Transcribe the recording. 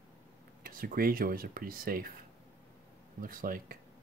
Because the Greyjoys are pretty safe, it looks like.